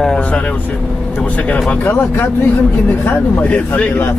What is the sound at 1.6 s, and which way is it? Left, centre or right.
Speech, left.